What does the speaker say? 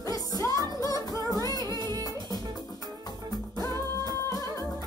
They set me free.